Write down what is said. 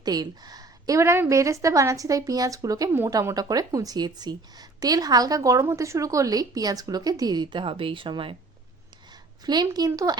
তেল। এবার আমি বেরেস্তা বানাচ্ছি, তাই পেঁয়াজগুলোকে মোটা মোটা করে কুচিয়েছি। তেল হালকা গরম হতে শুরু করলেই পেঁয়াজগুলোকে দিয়ে দিতে হবে। এই সময় ফ্লেম কিন্তু